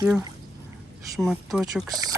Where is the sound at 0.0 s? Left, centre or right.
Centre.